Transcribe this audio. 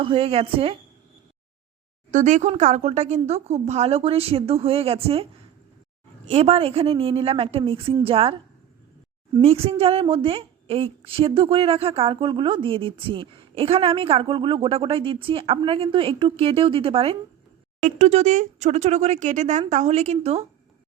হয়ে গেছে। তো দেখুন কারকলটা কিন্তু খুব ভালো করে সেদ্ধ হয়ে গেছে। এবার এখানে নিয়ে নিলাম একটা mixing jar. Mixing জারের মধ্যে এই সেদ্ধ করে রাখা কারকলগুলো দিয়ে দিচ্ছি। এখানে আমি কারকলগুলো গোটা গোটাই দিচ্ছি, আপনারা কিন্তু একটু কেটেও দিতে পারেন। একটু যদি ছোট ছোট করে কেটে দেন তাহলে কিন্তু